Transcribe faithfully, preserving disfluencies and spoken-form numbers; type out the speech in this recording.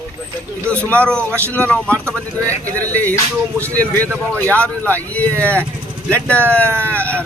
ಇದು ಸುಮಾರು ವರ್ಷದಿಂದ ನಾವು ಮಾಡ್ತಾ ಬಂದಿದ್ವಿ. ಇದರಲ್ಲಿ ಹಿಂದೂ, ಮುಸ್ಲಿಂ ಭೇದ ಭಾವ ಯಾರು ಇಲ್ಲ. ಈ ಬ್ಲಡ್.